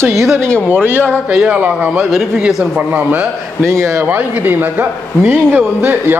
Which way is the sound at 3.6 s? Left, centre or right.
Right.